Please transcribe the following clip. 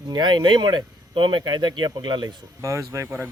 ન્યાય નહીં મળે તો અમે કાયદાકીય પગલાં લઈશું. ભાવેશભાઈ પરાગ.